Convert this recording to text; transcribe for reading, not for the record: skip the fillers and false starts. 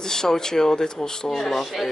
Het is zo chill, dit hostel, love it.